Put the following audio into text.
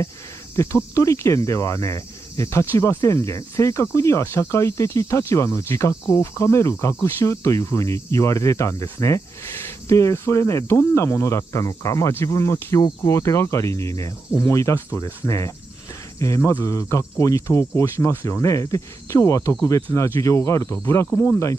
で、鳥取県ではね、立場宣言、正確には社会的立場の自覚を深める学習というふうに言われてたんですね。で、それね、どんなものだったのか、まあ自分の記憶を手がかりにね、思い出すとですね、まず学校に登校しますよね。で、今日は特別な授業があると、部落問題に